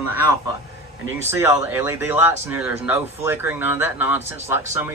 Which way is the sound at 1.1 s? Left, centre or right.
Centre.